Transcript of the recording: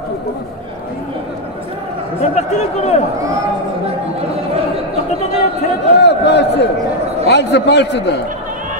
Пальцы, пальцы, да.